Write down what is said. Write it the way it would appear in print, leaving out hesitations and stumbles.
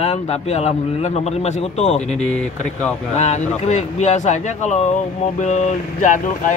Tapi alhamdulillah nomornya masih utuh. Ini dikerik ya. Nah, ini dikerik. Biasanya kalau mobil jadul kayak